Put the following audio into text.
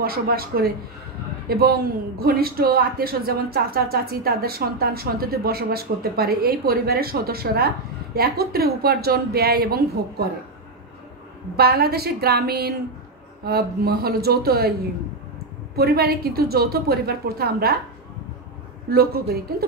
বসবাস করে এবং ঘনিষ্ঠ আত্মীয় স্বজন যেমন চাচা চাচি, তাদের সন্তান সন্ততি বসবাস করতে পারে। এই পরিবারের সদস্যরা একত্রে উপার্জন, ব্যয় এবং ভোগ করে। বাংলাদেশে গ্রামীণ হলো যৌথ পরিবারে কিন্তু যৌথ পরিবার প্রথা আমরা লক্ষ্য করি। কিন্তু।